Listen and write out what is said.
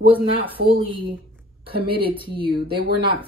Was not fully committed to you. They were not